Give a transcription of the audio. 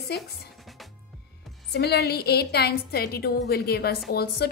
Similarly, 8 times 32 will give us also